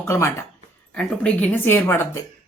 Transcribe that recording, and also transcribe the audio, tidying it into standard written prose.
ముక్కలమాట. అంటే ఇప్పుడు ఈ గిన్నె సేరు పడుద్ది.